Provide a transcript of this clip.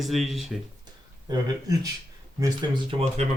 İzleyici şey. Evet, ilk nesnemizi ki hemen.